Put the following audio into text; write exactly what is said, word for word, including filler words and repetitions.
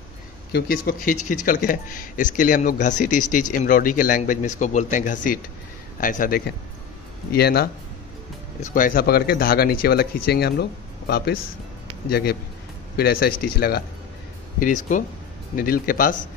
क्योंकि इसको खींच खींच करके इसके लिए हम लोग घसीट स्टिच, एम्ब्रॉयडरी के लैंग्वेज में इसको बोलते हैं घसीट। ऐसा देखें ये ना, इसको ऐसा पकड़ के धागा नीचे वाला खींचेंगे हम लोग वापस जगह पे, फिर ऐसा स्टिच लगा, फिर इसको निडल के पास।